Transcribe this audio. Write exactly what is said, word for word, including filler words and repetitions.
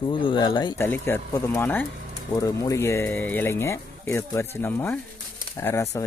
தூதுவளை சளிக்கு அற்புதமான ஒரு மூலிகை இலைங்க. இதை பறித்து நம்ம ரசம்.